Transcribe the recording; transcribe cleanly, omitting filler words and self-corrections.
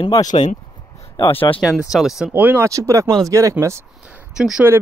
Başlayın. Yavaş yavaş kendisi çalışsın. Oyunu açık bırakmanız gerekmez. Çünkü şöyle